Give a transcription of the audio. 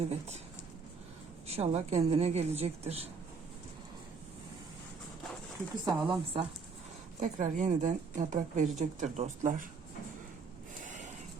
Evet. İnşallah kendine gelecektir. Kökü sağlamsa tekrar yeniden yaprak verecektir dostlar.